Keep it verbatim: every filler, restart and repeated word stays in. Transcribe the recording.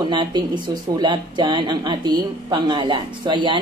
Natin isusulat dyan ang ating pangalan. So, ayan.